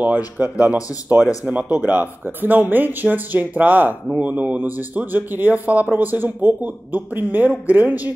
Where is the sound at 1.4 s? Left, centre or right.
Right.